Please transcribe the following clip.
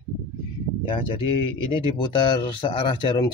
Ya, jadi ini diputar searah jarum.